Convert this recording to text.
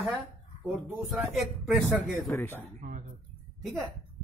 है और दूसरा एक प्रेशर गेज होता है, ठीक है।